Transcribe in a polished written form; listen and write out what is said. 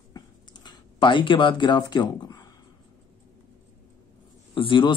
पाई के बाद ग्राफ क्या होगा, 0।